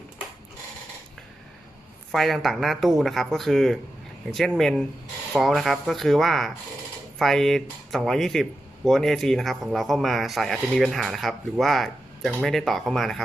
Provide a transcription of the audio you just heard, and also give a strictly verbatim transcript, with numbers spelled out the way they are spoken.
ไฟต่างๆหน้าตู้นะครับก็คืออย่างเช่น main fault นะครับก็คือว่า ไฟ สองร้อยยี่สิบ โวลต์ AC นะครับของเราเข้ามาสายอาจจะมีปัญหานะครับ หรือว่ายังไม่ได้ต่อเข้ามานะครับ